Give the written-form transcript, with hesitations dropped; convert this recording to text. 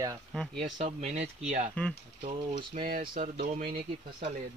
ये सब मैनेज किया तो उसमें सर 2 महीने की फसल है।